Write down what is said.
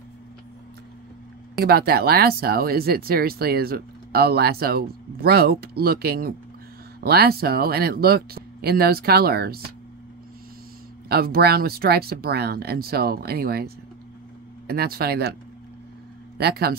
About that lasso is it seriously is a lasso rope looking lasso, and it looked in those colors of brown with stripes of brown. And so anyways, and that's funny that that comes.